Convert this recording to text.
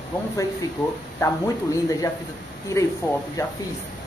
Como foi que ficou? Tá muito linda, já fiz, tirei foto, já fiz.